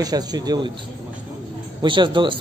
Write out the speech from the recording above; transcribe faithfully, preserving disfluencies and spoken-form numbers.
Сейчас что делаете? Вы сейчас.